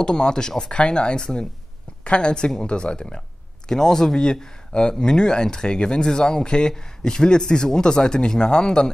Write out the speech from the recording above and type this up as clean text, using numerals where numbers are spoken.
Automatisch auf keine einzigen Unterseite mehr. Genauso wie Menüeinträge. Wenn Sie sagen, okay, ich will jetzt diese Unterseite nicht mehr haben, dann